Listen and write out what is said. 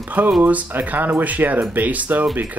Pose, I kind of wish he had a base though, because